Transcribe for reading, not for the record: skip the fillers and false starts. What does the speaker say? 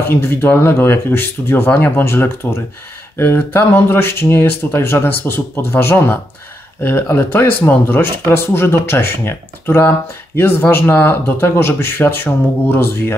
Indywidualnego jakiegoś studiowania bądź lektury. Ta mądrość nie jest tutaj w żaden sposób podważona, ale to jest mądrość, która służy docześnie, która jest ważna do tego, żeby świat się mógł rozwijać.